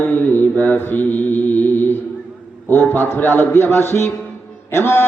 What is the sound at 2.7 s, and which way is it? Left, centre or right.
A man's voice, left.